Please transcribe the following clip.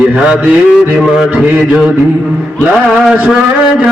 জিহাদের মাঠে যদি লাশ হয়ে।